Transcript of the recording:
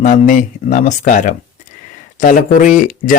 നന്ദി, നമസ്കാരം. തലക്കുറി.